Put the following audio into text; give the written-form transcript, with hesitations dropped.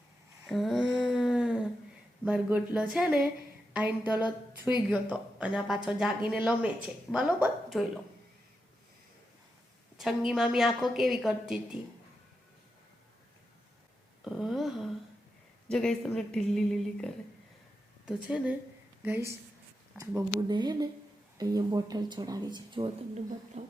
હા, મારો ગોટલો છે ને આઈને તલો સુઈ ગયો તો અને આ પાછો જાગીને લમે છે. બરોબર, જોઈ લો. છંગી મામી આંખો કેવી કરતી હતી. આહા, જો ગાઈસ, તમને ઢીલી લીલી કરે તો છે ને ગાઈસ, જો બબુને હે ને અહીંયા બોટલ ચડાવી છે, જો તમને બતાવું.